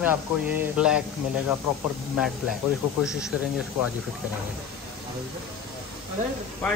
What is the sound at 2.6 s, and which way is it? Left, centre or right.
Speech, centre.